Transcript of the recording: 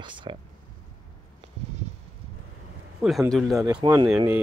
يخص خير. والحمد لله الاخوان، يعني.